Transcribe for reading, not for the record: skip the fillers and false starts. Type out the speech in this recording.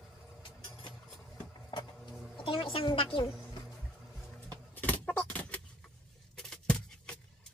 Ito naman isang vacuum. Puti.